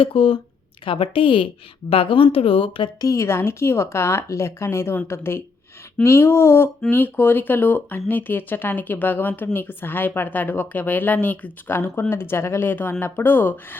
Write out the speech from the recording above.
ఎందుకు? కాబట్టి భగవంతుడు ప్రతి దానికి ఒక లెక్క అనేది ఉంటుంది. నీవు నీ కోరికలు అన్నీ తీర్చటానికి భగవంతుడు నీకు సహాయపడతాడు. ఒకవేళ నీకు అనుకున్నది జరగలేదు అన్నప్పుడు.